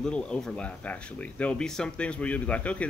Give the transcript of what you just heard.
Little overlap, actually. There will be some things where you'll be like, okay,